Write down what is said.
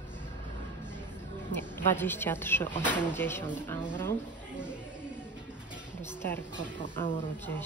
Nie, 23,80 euro. Lusterko po euro.